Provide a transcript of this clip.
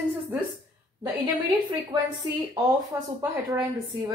Is this the intermediate frequency of a superheterodyne receiver